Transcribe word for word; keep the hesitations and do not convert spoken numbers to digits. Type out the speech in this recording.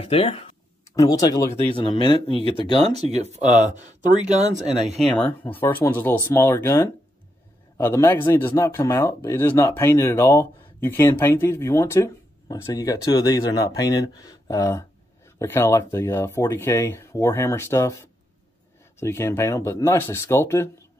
Right there. And we'll take a look at these in a minute. And you get the guns. You get uh, three guns and a hammer. The first one's a little smaller gun. Uh, the magazine does not come out. It is not painted at all. You can paint these if you want to. Like I said, you got two of these. They're not painted. Uh, they're kinda like the uh, forty K Warhammer stuff. So you can paint them, but nicely sculpted.